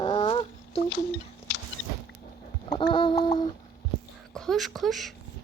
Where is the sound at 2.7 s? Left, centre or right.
Centre.